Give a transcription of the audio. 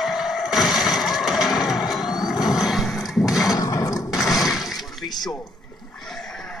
Wanna be sure.